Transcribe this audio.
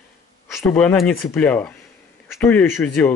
чтобы она не цепляла. Что я еще сделал?